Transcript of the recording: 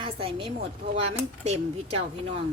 ใส่ไม่หมดเพราะว่ามันเต็มพี่เจ้าพี่น้อง